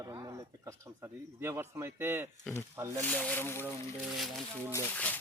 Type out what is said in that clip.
2 నెలలు అయితే కష్టం సార్. ఇదే వర్షం అయితే పల్లెల్లో ఎవరం కూడా ఉండేదానికి వీలు లేదు సార్.